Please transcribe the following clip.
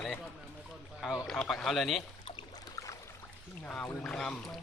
เลย เอาไปเอาเลยนี้ เอางำ